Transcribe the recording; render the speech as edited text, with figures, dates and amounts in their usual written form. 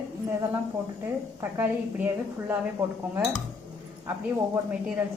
இந்த இதெல்லாம் போட்டுட்டு தக்காளி இப்படியாவே ஃபுல்லாகவே போட்டுக்கோங்க. அப்படியே ஒவ்வொரு மெட்டீரியல்ஸ்.